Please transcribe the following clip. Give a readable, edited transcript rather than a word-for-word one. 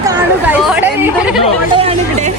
കാണൂ guys. എന്തൊരു കോടയാണ് ഇവിടെ.